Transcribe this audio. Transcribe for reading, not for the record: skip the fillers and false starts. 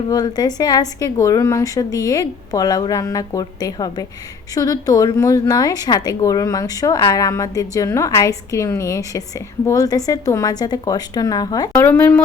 বলতেছে আজকে গরুর মাংস দিয়ে পোলাও রান্না করতে হবে, শুধু তরমুজ নয়, সাথে গরুর মাংস আর আমাদের জন্য আইসক্রিম নিয়ে এসেছে। বলতেছে তোমার যাতে কষ্ট না হয় গরমের।